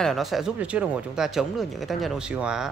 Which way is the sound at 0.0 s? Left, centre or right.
Centre.